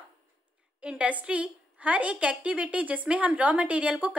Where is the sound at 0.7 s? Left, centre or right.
Right.